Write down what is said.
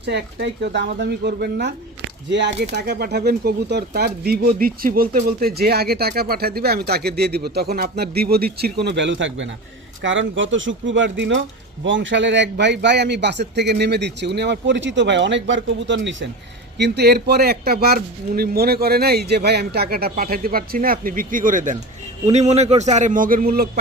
একটাই, কেউ দামাদামি করবেন না। যে আগে টাকা পাঠাবেন কবুতর তার। দিব দিচ্ছি বলতে বলতে যে আগে টাকা পাঠিয়ে দিবে আমি তাকে দিয়ে দিব, তখন আপনার দিব দিচ্ছির কোনো ভ্যালু থাকবে না। কারণ গত শুক্রবার দিনও বংশালের এক ভাই, ভাই আমি বাসের থেকে নেমে দিচ্ছি, উনি আমার পরিচিত ভাই, অনেকবার কবুতর নিছেন, কিন্তু এরপরে একটা বার উনি মনে করে নাই যে ভাই আমি টাকাটা পাঠাইতে পারছি না, আপনি বিক্রি করে দেন। উনি মনে করছে আরে মগের মূল্য।